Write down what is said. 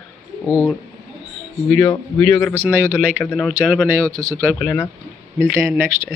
और वीडियो अगर पसंद आई हो तो लाइक कर देना और चैनल पर नए हो तो सब्सक्राइब कर लेना। मिलते हैं नेक्स्ट।